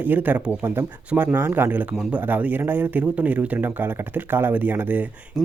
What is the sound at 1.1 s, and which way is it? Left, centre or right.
Speech, centre.